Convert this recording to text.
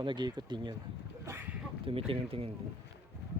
Nag-iikot din yun. Tumitingin-tingin din.